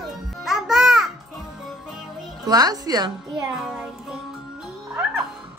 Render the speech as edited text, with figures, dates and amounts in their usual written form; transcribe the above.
Baba. Клас я? Yeah, I like it.